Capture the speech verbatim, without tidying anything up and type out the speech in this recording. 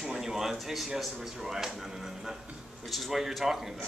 When you want, take siesta with your wife, no, no, no, no, no, which is what you're talking about.